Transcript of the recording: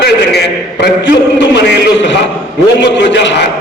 ಇದ್ದಂಗೆ ಪ್ರತಿಯೊಂದು ಮನೆಯಲ್ಲೂ ಸಹ ಹೋಮ ಧ್ವಜ.